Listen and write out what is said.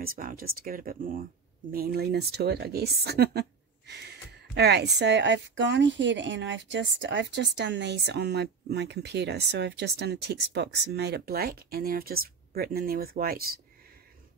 As well, just to give it a bit more manliness to it, I guess. Alright, so I've gone ahead and I've just done these on my computer. So I've just done a text box and made it black, and then I've just written in there with white.